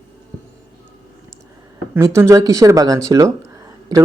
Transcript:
মৃত্যুঞ্জয় কিসের বাগান ছিল? এটার